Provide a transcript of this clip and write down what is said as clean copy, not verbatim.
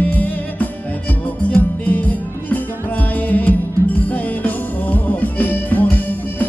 แต่โชคยังดีที่มีกำไร ได้ลูกอีกคน